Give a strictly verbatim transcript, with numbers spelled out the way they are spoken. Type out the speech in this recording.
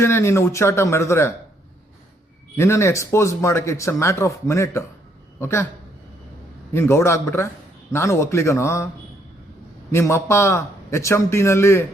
ನಿನ್ನ ಹುಚ್ಚಾಟ ಮೆರೆದ್ರೆ ನಿನ್ನನ್ನು ಎಕ್ಸ್ಪೋಸ್ ಮಾಡೋಕ್ಕೆ it's a matter of minute, okay? ನೀನು ಗೌಡ ಆಗ್ಬಿಟ್ರೆ ನಾನು ಒಕ್ಲಿಗನೋ? ನಿಮ್ಮಪ್ಪ ಎಚ್ ಎಮ್ ಟಿನಲ್ಲಿ.